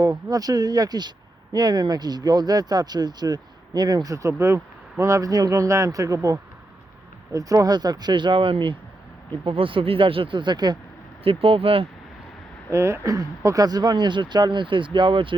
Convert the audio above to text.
Znaczy jakiś, nie wiem, jakiś geodeta, czy nie wiem, kto to był, bo nawet nie oglądałem tego, bo trochę tak przejrzałem i po prostu widać, że to takie typowe pokazywanie, że czarne to jest białe, czy